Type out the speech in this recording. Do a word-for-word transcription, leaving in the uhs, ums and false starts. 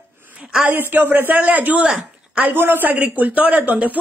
A disque ofrecerle ayuda a algunos agricultores donde fue.